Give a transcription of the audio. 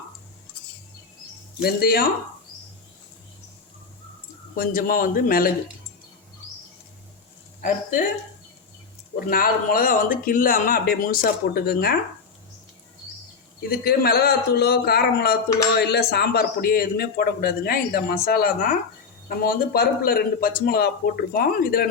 வெந்தயம், கொஞ்சமாக வந்து மிளகு. அடுத்து ஒரு 4 மிளகா வந்து கிள்ளாமல் அப்படியே முழுசாக போட்டுக்கோங்க. இதுக்கு மிளகாத்தூளோ கார மிளகாத்தூளோ இல்லை சாம்பார் பொடியோ எதுவுமே போடக்கூடாதுங்க. இந்த மசாலா தான். நம்ம வந்து பருப்பில் 2 பச்சை மிளகா போட்டிருக்கோம். இதில்.